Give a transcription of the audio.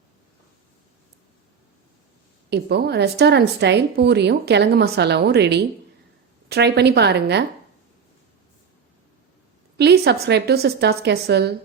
இப்போது restaurant style பூரியும் கிழங்கு மசாலாவும் ரெடி. ட்ரை பண்ணி பாருங்கள். Please subscribe to Sisters Castle.